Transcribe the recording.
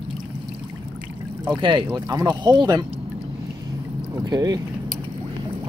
Okay, look, I'm gonna hold him. Okay.